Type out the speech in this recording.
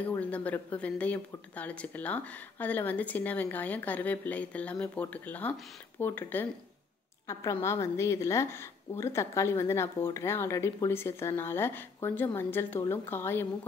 உளுந்தம்பருப்பு, வெந்தயம் போட்டு தாளிச்சிக்கலாம். அதில் வந்து சின்ன வெங்காயம், கருவேப்பிலை இதெல்லாமே போட்டுக்கலாம். போட்டுட்டு அப்புறமா வந்து இதில் ஒரு தக்காளி வந்து நான் போடுறேன். ஆல்ரெடி புளி சேர்த்ததுனால கொஞ்சம் மஞ்சள் தூளும் காயமும்.